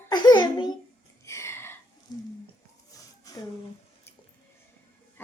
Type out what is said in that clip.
તો.